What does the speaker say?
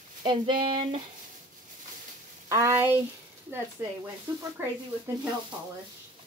And then I, let's say, went super crazy with the nail polish.